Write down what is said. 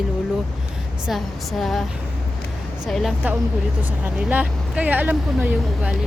Lolo sa ilang taon ko dito sa kanila. Kaya alam ko na yung ugali.